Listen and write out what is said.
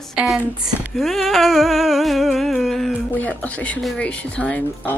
And we have officially reached the time of